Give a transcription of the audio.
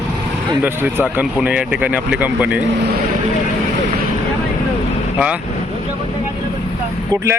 Industry, Chakan, Pune या ठिकाणी आपली कंपनी. हा, कुठल्या?